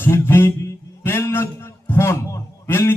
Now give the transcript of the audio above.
Sidhi pelno phone pelni.